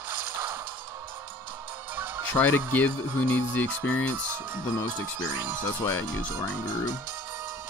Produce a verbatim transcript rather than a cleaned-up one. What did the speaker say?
Try to give who needs the experience the most experience. That's why I use Oranguru.